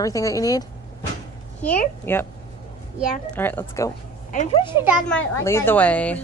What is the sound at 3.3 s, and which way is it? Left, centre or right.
Speech, centre.